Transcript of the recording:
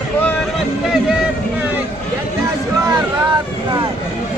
कोण म्हणतंय देत नाही, घेतल्याशिवाय राहत नाही.